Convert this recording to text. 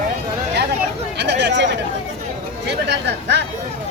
చేపెట్టాలి sir.